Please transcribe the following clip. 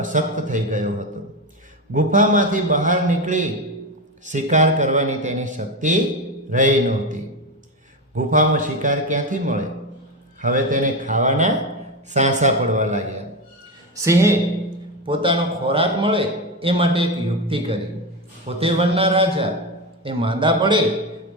અશક્ત થઈ ગયો હતો. ગુફામાંથી બહાર નીકળી શિકાર કરવાની તેની શક્તિ રહી નહોતી. ગુફામાં શિકાર ક્યાંથી મળે? હવે તેને ખાવાના સાંસા પડવા લાગ્યા. સિંહે પોતાનો ખોરાક મળે એ માટે એક યુક્તિ કરી. પોતે વનના રાજા, એ માંદા પડે.